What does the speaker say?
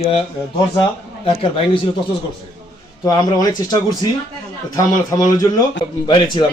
দরজা একবার ভেঙে ছিল, তছনছ করছে। তো আমরা অনেক চেষ্টা করছি থামানোর জন্য, বাইরে ছিলাম।